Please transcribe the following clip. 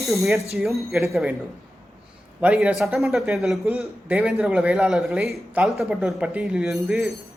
முயற்சியும் எடுக்க வேண்டும். வருகிற சட்டமன்ற தேர்தலுக்குள் தேவேந்திரகுல வேளாளர்களை தாழ்த்தப்பட்டோர் பட்டியலிலிருந்து